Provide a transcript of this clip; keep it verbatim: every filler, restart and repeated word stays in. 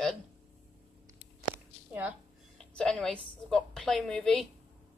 Good. Yeah. So anyways, we've got play movie.